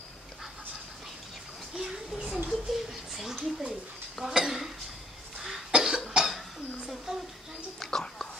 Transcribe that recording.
Sangeetha.